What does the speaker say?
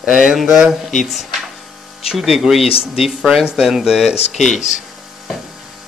And it's 2 degrees difference than the scales.